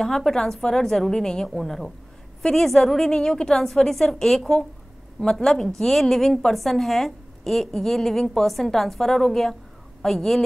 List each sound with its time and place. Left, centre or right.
0.0 s a woman's voice: centre
1.5 s a woman's voice: centre